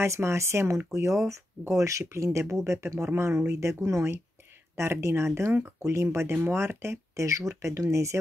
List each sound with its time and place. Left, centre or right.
0.0 s speech: right
7.2 s speech: right